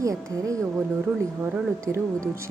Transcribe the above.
ತೆರೆಯೊಲುರುಳಿ ಹೊರಳುತ್ತಿರುವುದು.